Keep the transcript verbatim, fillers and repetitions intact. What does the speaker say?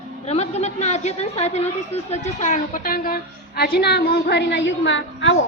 રમતગમતના અદ્યતન સાધનોથી સુસજ્જ શાળાનું પટાંગણ. આજના મોંઘવારીના યુગમાં આવો.